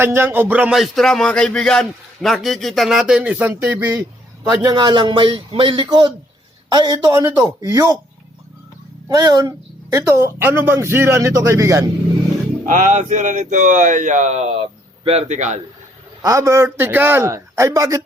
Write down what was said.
Kanyang obra maestra, mga kaibigan, nakikita natin isang TV, kanya nga lang may likod. Ay, ito ano to? Yoke. Ngayon, ito, ano bang sira nito, kaibigan? Ang sira nito ay vertical. Ah, vertical. Ayan. Ay, bakit?